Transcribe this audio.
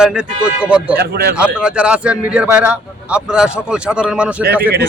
নেতৃত্ব ঐক্যবদ্ধ। আপনারা যারা আছেন মিডিয়ার বাইরে, আপনারা সকল সাধারণ মানুষের কাছে।